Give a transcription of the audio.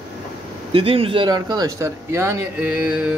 Dediğim üzere arkadaşlar, yani.